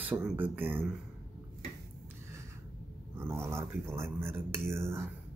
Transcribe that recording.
Certain good game. I know a lot of people like Metal Gear.